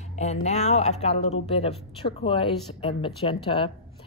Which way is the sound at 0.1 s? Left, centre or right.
Left.